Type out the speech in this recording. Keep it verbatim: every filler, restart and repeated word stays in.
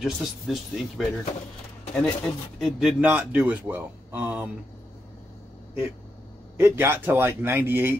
Just this, this incubator, and it, it, it did not do as well. Um, it, it got to like ninety-eight.